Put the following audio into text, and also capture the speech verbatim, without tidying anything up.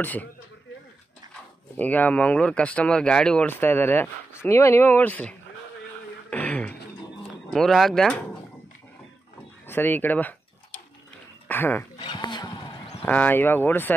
ಓಡಿಸಿ. ಈಗ ಮಂಗ್ಳೂರು ಕಸ್ಟಮರ್ ಗಾಡಿ ಓಡಿಸ್ತಾ ಇದ್ದಾರೆ. ನೀವೇ ನೀವೇ ಓಡಿಸ್ರಿ. ಮೂರು ಹಾಕ್ದ ಸರಿ, ಈ ಕಡೆ ಬಾ. ಹಾಂ, ಇವಾಗ ಓಡಿಸ್ತಾ.